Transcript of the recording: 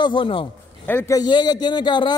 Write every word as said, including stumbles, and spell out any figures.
Micrófono. El que llegue tiene que agarrar.